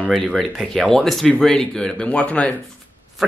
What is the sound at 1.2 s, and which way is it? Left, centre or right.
Speech, centre.